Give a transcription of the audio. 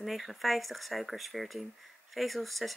59, suikers 14, vezels.